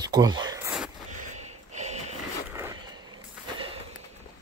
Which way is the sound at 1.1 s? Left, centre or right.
Right.